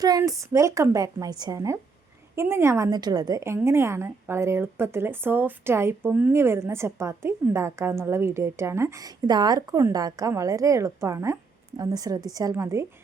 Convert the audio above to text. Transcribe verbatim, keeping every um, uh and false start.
Friends, welcome back my channel. ഇന്ന് ഞാൻ വന്നിട്ടുള്ളത് എങ്ങനെയാണ് വളരെ എളുപ്പത്തിൽ സോഫ്റ്റായി പൊങ്ങി വരുന്ന ചപ്പാത്തി ഉണ്ടാക്കുക എന്നുള്ള വീഡിയോ ആയിട്ടാണ്. ഇതാർക്കും ഉണ്ടാക്കാം, വളരെ എളുപ്പമാണ്, ഒന്ന് ശ്രദ്ധിച്ചാൽ മതി.